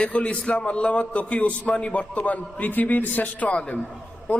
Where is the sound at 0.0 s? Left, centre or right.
Left.